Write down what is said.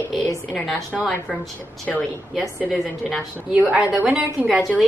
It is international. I'm from Chile. Yes, it is international. You are the winner. Congratulations.